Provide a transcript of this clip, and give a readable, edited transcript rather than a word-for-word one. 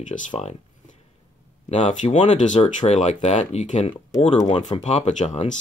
Just fine. Now, if you want a dessert tray like that, you can order one from Papa John's.